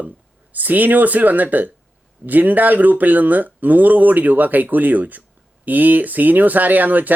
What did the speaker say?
C ന്യൂസിൽ വന്നിട്ട് ജിൻഡാൽ ഗ്രൂപ്പിൽ നിന്ന് 100 കോടി രൂപ കൈക്കൂലി ചോദിച്ചു. ഈ സി ന്യൂസ് ആരെയാന്ന് വെച്ചാൽ